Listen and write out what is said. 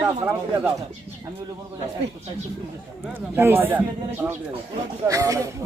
এই।